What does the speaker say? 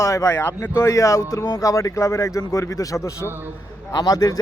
ভাই, আপনি তো উত্তরবঙ্গ কাবাডি ক্লাবের একজন গর্বিত সদস্য। আমাদের যে